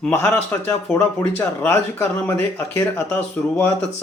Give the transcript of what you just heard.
महाराष्ट्राच्या फोडाफोडीच्या राजकारणामध्ये अखेर आता सुरुवात.